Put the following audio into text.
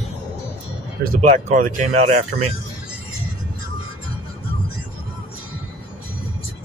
Here's the black car that came out after me.